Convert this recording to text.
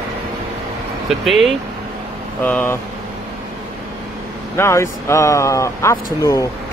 Today, now it's afternoon.